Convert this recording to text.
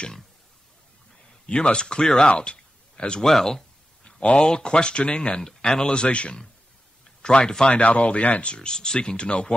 You must clear out, as well, all questioning and analyzation, trying to find out all the answers, seeking to know